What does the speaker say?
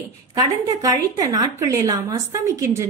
கடந்த கழித்த நாட்கள் எல்லாம் அஸ்தமிக்கின்றன.